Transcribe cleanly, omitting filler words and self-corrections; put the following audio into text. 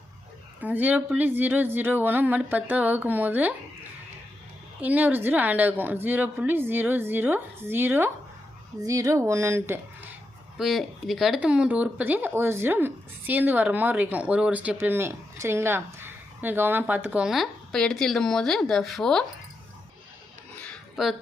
0.001 மறுபடி 10ஆல் வகுக்கும் போது இன்னொரு ஜீரோ ஆட் ஆகும், 0.00001ன்ட்டு. இப்போ இதுக்கு அடுத்து மூன்று உருப்படி ஒரு ஜீரோ சேர்ந்து வர்ற மாதிரி இருக்கும் ஒரு ஒரு ஸ்டெப்லையுமே, சரிங்களா? கவனமாக பார்த்துக்கோங்க. இப்போ எடுத்து எழுதும் போது த ஃபோர் இப்போ.